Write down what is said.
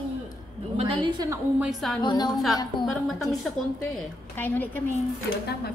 Madali siya na umay sa ano. Oh, naumay ako. Parang matamis siya konti eh. Kain ulit kami. Yun, tama.